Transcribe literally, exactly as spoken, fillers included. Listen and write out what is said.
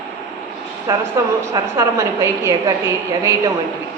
సరసము సరసరమని పైకి ఎగటి ఎగయటం వంటివి.